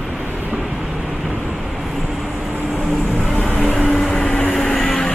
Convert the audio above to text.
(no speech)